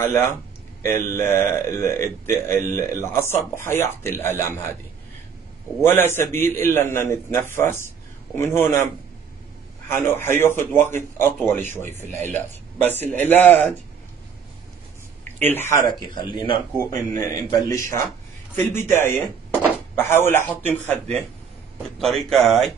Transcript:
على العصب وحيعطي الآلام هذه. ولا سبيل إلا أن نتنفس، ومن هنا حياخذ وقت أطول شوي في العلاج. بس العلاج الحركة خلينا نبلشها. في البداية بحاول أحط مخدة بالطريقة هاي.